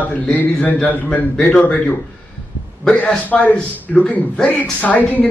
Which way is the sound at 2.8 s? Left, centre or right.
Left.